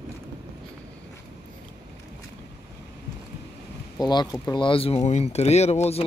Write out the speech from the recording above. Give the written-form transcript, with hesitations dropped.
Polako prelazimo u interijer vozila.